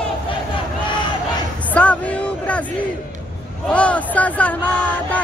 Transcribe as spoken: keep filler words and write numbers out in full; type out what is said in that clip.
Salve o Brasil! Forças Armadas!